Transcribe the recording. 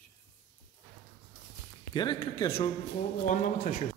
Gerek yok gerçi o anlamı taşıyor.